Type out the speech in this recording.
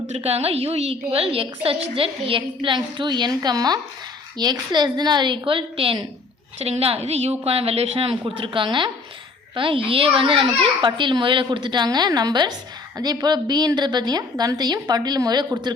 கொடுத்துருக்காங்க. U equal x such that x belongs to N comma x less than or equal 10. சரிங்களா? இது யூக்கான valuation நமக்கு கொடுத்துருக்காங்க. இப்போ ஏ வந்து நமக்கு பட்டியல் முறையில் கொடுத்துட்டாங்க நம்பர்ஸ். அதே போல் பின்றது பார்த்தீங்கன்னா கணத்தையும் பட்டியல் முறையில் கொடுத்துருக்காங்க.